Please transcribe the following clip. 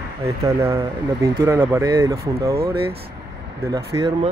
Ahí está la pintura en la pared de los fundadores de la firma.